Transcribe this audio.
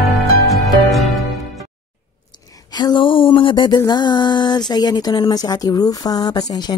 Hello mga Bebe Loves! Ayan, ito na naman si Ate Rufa. Pasensya